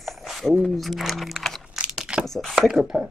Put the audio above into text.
Frozen. That's a thicker pack.